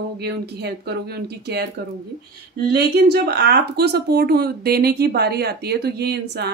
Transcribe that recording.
उनकी हेल्प करोगे, उनकी केयर करोगे, लेकिन जब आपको सपोर्ट देने की बारी आती है तो ये इंसान।